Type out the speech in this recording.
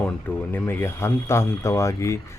ಉಂಟು. ನಿಮಗೆ ಹಂತ ಹಂತವಾಗಿ.